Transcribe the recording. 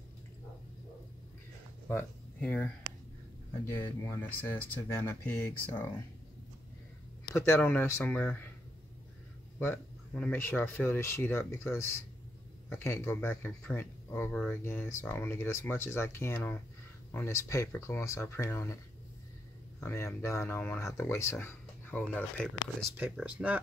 But here I did one that says Tavanna Pig, so put that on there somewhere. But I want to make sure I fill this sheet up because I can't go back and print over again. So I want to get as much as I can on this paper, because once I print on it, I mean, I'm done. I don't want to have to waste a whole nother paper because this paper is not